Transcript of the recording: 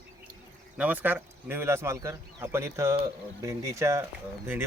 नमस्कार, मी विलास मालकर. आपण इथं भेंडी.